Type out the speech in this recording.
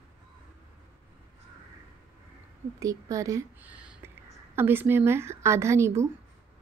देख पा रहे हैं। अब इसमें मैं आधा नींबू।